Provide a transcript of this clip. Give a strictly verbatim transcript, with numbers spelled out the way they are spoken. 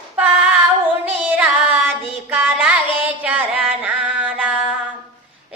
पाहुणी राधिका लागे चरणाला.